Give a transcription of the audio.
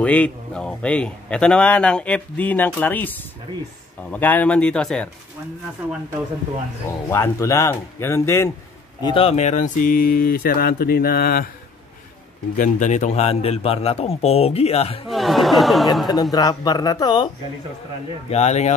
8. Okay. Ito naman ang FD ng Clarice. Clarice. Oh, magkano naman dito, sir? Nasa 1,200. Oh, 1-2 lang. Ganun din. Dito, meron si Sir Anthony na ang ganda nitong handlebar na to. Ang pogi ah. Ang ganda ng drop bar na to. Oh. Galing sa Australia. Galing.